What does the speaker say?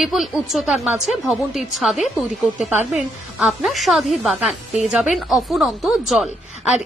বিপুল উচ্চতার মাঝে ভবনটির ছাদে তৈরি করতে পারবেন আপনার সাধের বাগান, পেয়ে যাবেন অফুরন্ত জল। আর